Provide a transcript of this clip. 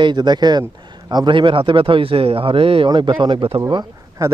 এই যে দেখেন আব্রাহিমের হাতে ব্যথা হয়েছে, আরে অনেক ব্যথা, অনেক ব্যথা বাবা। হ্যাঁ।